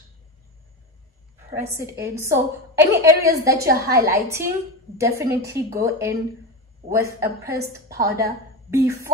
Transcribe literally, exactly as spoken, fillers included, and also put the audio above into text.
Press it in. So any areas that you're highlighting, definitely go in with a pressed powder before.